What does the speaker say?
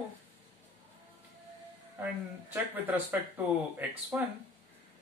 And check with respect to x1.